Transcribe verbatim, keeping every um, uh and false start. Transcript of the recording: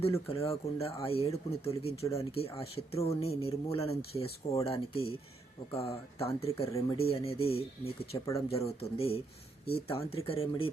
కలగకుండా ఆ ఏడుపుని తొలగించడానికి, ఆ శత్రువుని నిర్మూలనం చేసుకోవడానికి ఒక తాంత్రిక రెమెడీ అనేది మీకు చెప్పడం జరుగుతుంది. ఈ తాంత్రిక రెమెడీ.